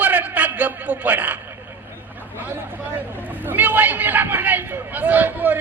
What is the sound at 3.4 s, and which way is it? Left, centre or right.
A man's voice, right.